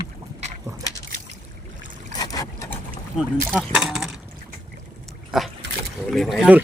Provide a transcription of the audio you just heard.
Oh, dun pa. Ah, huli mga idol.